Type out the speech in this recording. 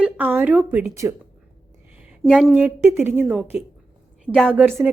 ആരോ പിടിച്ചു. ഞാൻ ഞെട്ടിത്തിരിഞ്ഞു നോക്കി. ജാഗേഴ്സിനെ.